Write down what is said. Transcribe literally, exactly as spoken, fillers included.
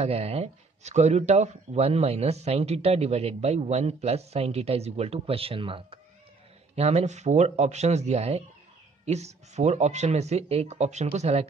गया है square root of one minus sine theta divided by one plus sine theta is equal to question mark. यहाँ मैंने four options दिया है, इस फोर ऑप्शन में से एक ऑप्शन को सेलेक्ट।